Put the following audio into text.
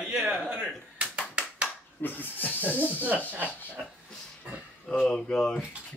Yeah, 100. Oh gosh.